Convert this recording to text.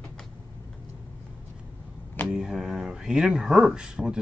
We have Hayden Hurst with the